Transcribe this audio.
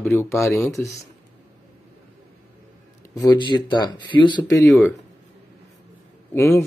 Abrir o parênteses. Vou digitar fio superior 1,